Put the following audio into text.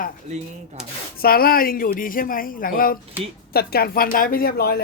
ลิงกลาง ซาร่ายังอยู่ดีใช่ไหม หลังเรา คิ จัดการฟันได้ไปเรียบร้อยแล้ว